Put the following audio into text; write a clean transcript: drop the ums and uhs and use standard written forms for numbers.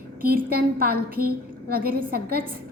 कीर्तन, पालखी वगैरे सगळंच.